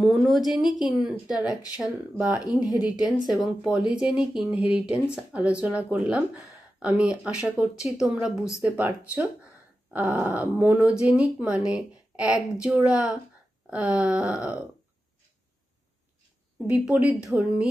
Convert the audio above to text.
মোনোজেনিক interaction বা inheritance এবং polygenic inheritance আলোচনা করলাম। আমি আশা করছি তোমরা বুঝতে পারছো। মোনোজেনিক মানে এক জোড়া বিপরীতধর্মী।